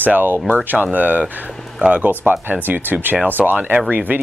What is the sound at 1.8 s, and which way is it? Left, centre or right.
Speech, right.